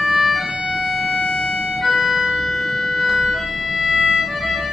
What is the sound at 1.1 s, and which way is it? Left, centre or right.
Vehicle, left.